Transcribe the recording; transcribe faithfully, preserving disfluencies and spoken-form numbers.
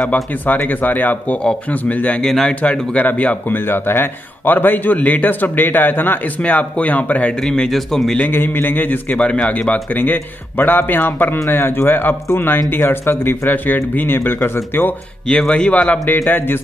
बाकी सारे के सारे आपको ऑप्शंस मिल जाएंगे, नाइट साइड वगैरह भी आपको मिल जाता है। और भाई जो लेटेस्ट अपडेट आया था ना, इसमें आपको यहाँ पर हेडर इमेजेस तो मिलेंगे ही मिलेंगे, जिसके बारे में आगे बात करेंगे। बट आप यहाँ पर जो है up to ninety hertz तक रिफ्रेश रेट भी इनेबल कर सकते हो। ये वही वाला अपडेट है जिस